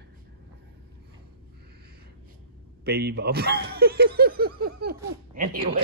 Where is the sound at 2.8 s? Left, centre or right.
Right.